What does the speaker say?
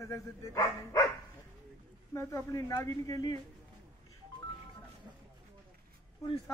नजर से देखा नहीं। मैं तो अपनी नागिन के लिए पूरी।